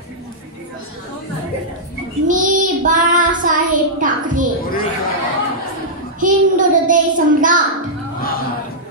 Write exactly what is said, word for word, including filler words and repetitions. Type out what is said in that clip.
मी बाळासाहेब ठाकरे, हिंदू हृदय सम्राट.